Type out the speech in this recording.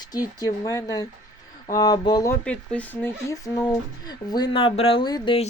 Скільки в мене було підписників, ну, ви набрали десь.